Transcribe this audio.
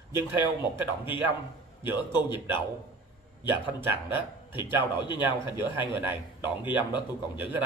Nhưng theo một cái đoạn ghi âm giữa cô Diệp Đậu và Thanh Trần đó thì trao đổi với nhau giữa hai người này, đoạn ghi âm đó tôi còn giữ ở đây.